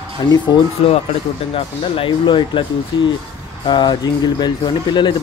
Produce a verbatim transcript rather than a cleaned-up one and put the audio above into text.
అన్ని ఫోన్స్లో అక్కడ చూడటం కాకుండా లైవ్లో ఇట్లా చూసి జింగిల్ బెల్స్ అన్ని పిల్లలు అయితే.